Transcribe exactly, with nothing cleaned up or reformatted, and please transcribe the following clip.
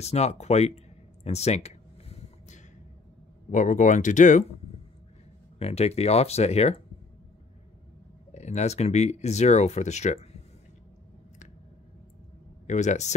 It's not quite in sync. What we're going to do, we're gonna take the offset here, and that's gonna be zero for the strip. It was at